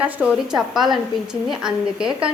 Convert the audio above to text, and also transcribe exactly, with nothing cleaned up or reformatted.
ఆ స్టోరీ చెప్పాలనిపించింది, అందుకే.